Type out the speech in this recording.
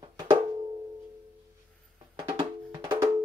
(no speech)